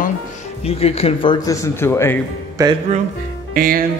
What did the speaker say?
You could convert this into a bedroom and